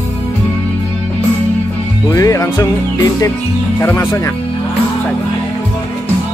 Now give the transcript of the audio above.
Bu Wiwi langsung diintip cara masaknya.